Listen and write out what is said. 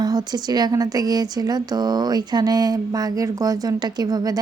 হচ্ছে চিড়িয়াখানাতে গিয়েছিল, তো ওইখানে বাঘের গর্জনটা কীভাবে।